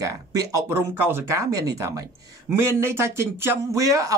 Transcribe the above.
ពាក្យអប់រំកោសិកាមានន័យថាម៉េច? មានន័យថាចិញ្ចឹមវា។